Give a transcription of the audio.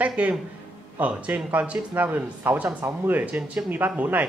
Test game ở trên con chip Snapdragon 660 ở trên chiếc Mi Pad 4 này.